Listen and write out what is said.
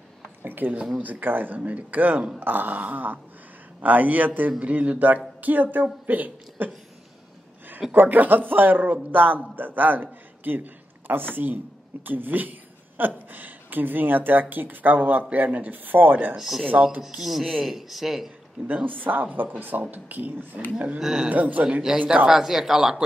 Aqueles musicais americanos, ah, aí ia ter brilho daqui até o pé. Com aquela saia rodada, sabe? Que, assim, que vinha até aqui, que ficava uma perna de fora, com salto 15. Sei, sei. Que dançava com salto 15, né? A gente não dança nem E ainda fazia aquela coisa.